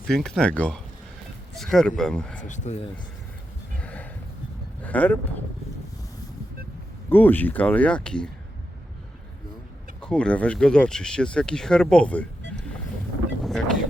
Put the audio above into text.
Pięknego. Z herbem. Coś to jest. Herb? Guzik, ale jaki? Kurde, weź go doczyść, jest jakiś herbowy. Jakiś.